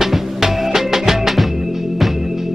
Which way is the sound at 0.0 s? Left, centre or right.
Centre.